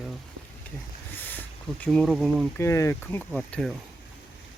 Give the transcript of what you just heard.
이렇게 그 규모로 보면 꽤 큰 것 같아요.